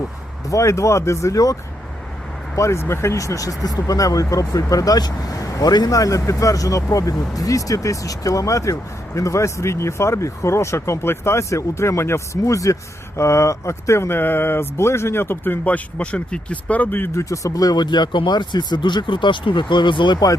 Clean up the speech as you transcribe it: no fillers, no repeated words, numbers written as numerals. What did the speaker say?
2,2 дизельок в парі з механічною шестиступеневою коробкою передач. Оригінально підтверджено пробігу 200 тисяч кілометрів. Він весь в рідній фарбі, хороша комплектація, утримання в смузі, активне зближення, тобто він бачить машинки, які спереду йдуть, особливо для комерції. Це дуже крута штука, коли ви залипаєте.